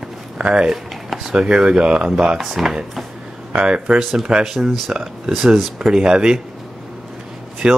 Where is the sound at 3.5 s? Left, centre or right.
Right.